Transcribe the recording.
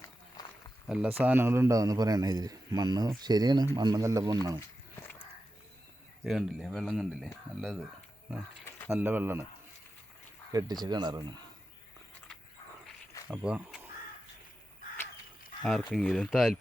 എല്ലാ സാധനങ്ങളും ഉണ്ടാവുമെന്ന് പറയണേ ഇതിൽ. മണ്ണ് ശരിയാണ്, മണ്ണ് നല്ല മണ്ണാണ്. ഇത് കണ്ടില്ലേ, വെള്ളം കണ്ടില്ലേ, നല്ലത്, നല്ല വെള്ളമാണ്, കെട്ടിച്ച കിണറാണ്. അപ്പോൾ ആർക്കെങ്കിലും താല്പര്യം.